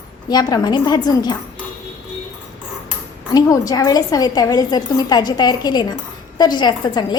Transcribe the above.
याप्रमाणे भाजून घ्या. आणि हो, ज्या वेळेस हवे त्यावेळेस जर तुम्ही ताजे तयार केले ना तर जास्त चांगले.